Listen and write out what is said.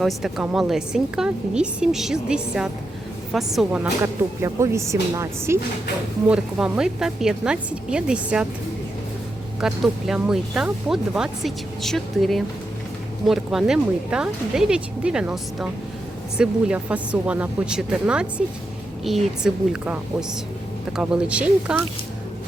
Ось така малесенька 8,60. Фасована картопля по 18, морква мита 15,50. Картопля мита по 24. Морква не мита 9,90. Цибуля фасована по 14 і цибулька ось така величенька.